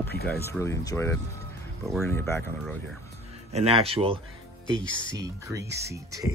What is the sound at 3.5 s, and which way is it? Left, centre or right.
Speech, centre.